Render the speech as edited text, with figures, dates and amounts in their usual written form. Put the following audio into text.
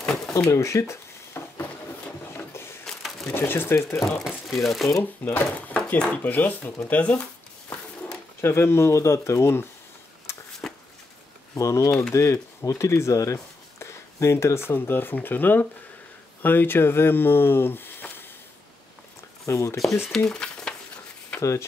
Am reușit. Deci acesta este aspiratorul, da? Chestii pe jos, nu contează. Și avem odată un manual de utilizare, neinteresant, dar funcțional. Aici avem mai multe chestii.